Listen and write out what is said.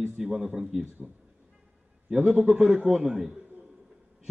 Місті Івано-Франківську. Я глибоко переконаний, що